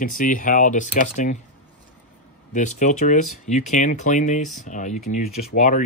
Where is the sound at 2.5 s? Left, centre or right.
Left.